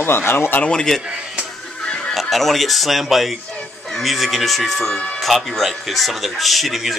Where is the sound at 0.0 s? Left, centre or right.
Left.